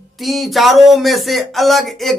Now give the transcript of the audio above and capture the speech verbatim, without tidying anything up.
तीन चारों में से अलग एक।